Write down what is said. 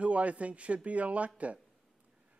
Who I think should be elected.